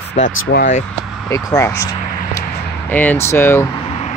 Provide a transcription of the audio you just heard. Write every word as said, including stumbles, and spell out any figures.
That's why it crashed. And so.